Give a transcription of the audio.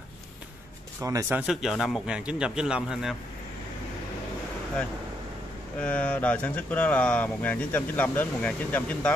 Con này sản xuất vào năm 1995 anh em. Đây. Đời sản xuất của nó là 1995 đến 1998.